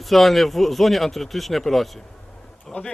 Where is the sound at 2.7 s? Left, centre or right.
Left.